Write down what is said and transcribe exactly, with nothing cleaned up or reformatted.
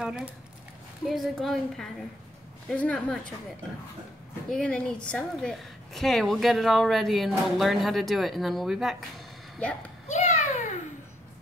Powder. Here's a glowing powder. There's not much of it, but you're gonna need some of it. Okay, we'll get it all ready and we'll learn how to do it, and then we'll be back. Yep. Yeah!